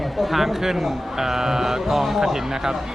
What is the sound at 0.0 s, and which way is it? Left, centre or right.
Speech, centre.